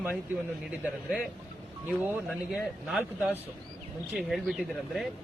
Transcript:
ಮಾಹಿತಿಯನ್ನು ನೀಡಿದ್ದಾರಂದ್ರೆ, ನೀವು ನನಗೆ 4 ತಾಸು ಮುಂಚೆ ಹೇಳ್ಬಿಟ್ಟಿದ್ದೀರಂದ್ರೆ.